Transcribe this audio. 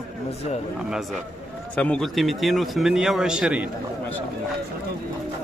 مازال. مازال. سامو قلتي 228 ما شاء الله.